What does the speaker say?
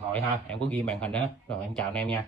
Thoại ha, em có ghi màn hình đó. Rồi em chào anh em nha.